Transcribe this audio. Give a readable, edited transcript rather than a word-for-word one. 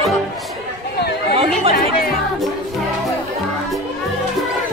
먹는 거 재밌네.